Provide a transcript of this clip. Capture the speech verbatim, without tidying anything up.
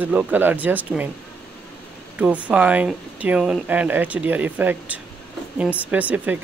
Local adjustment to fine tune and H D R effect in specific.